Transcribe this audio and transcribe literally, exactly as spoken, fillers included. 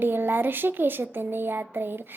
ഋഷികേശത്തിന്റെ യാത്രയിൽ.